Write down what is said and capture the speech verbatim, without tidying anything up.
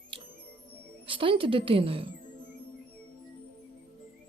Станьте дитиною.